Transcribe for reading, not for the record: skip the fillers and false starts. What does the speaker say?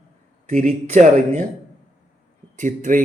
തിരിച്ചറിഞ്ഞ്.